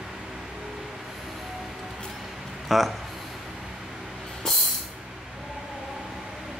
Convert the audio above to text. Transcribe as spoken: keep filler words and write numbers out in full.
Đó.